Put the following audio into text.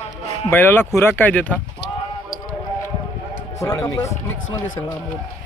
बैलाला खुराक काय देता? खुराक आपलं मिक्समध्ये सगळं.